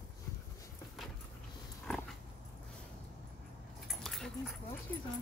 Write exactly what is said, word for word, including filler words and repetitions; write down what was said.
Well, these groceries aren't.